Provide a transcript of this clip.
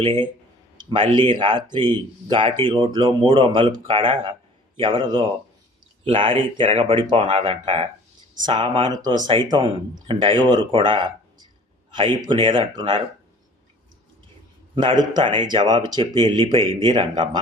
మళ్ళీ రాత్రి ఘాటీ రోడ్లో మూడో మలుపు కాడ ఎవరిదో లారీ తిరగబడిపోనాదంట. సామానుతో సైతం డ్రైవరు కూడా అయిపునేదంటున్నారు. నడుత్తానే జవాబు చెప్పి వెళ్ళిపోయింది రంగమ్మ.